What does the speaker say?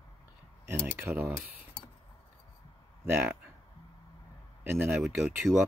And I cut off that. And then I would go 2 up.